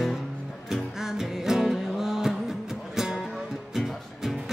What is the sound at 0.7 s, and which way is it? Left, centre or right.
Music, centre.